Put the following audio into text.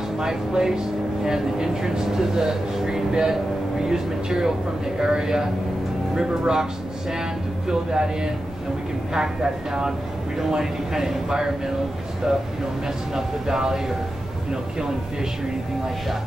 My place and the entrance to the streambed, we use material from the area, river rocks and sand to fill that in, and we can pack that down. We don't want any kind of environmental stuff, you know, messing up the valley or, you know, killing fish or anything like that.